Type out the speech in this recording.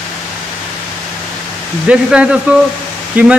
देख सकते हैं दोस्तों कि मैं।